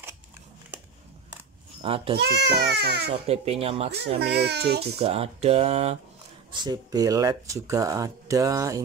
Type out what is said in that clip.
Ada juga sensor TP nya Maxnya Mio J juga ada, CB LED juga ada.